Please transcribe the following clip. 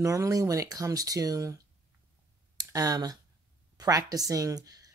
Normally, when it comes to practicing